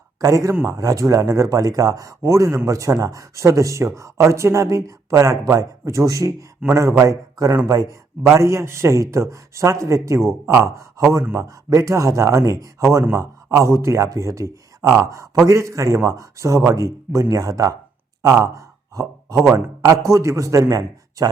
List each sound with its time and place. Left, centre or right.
0.2 s speech: right
8.2 s speech: right
18.2 s a sound: right
19.5 s speech: right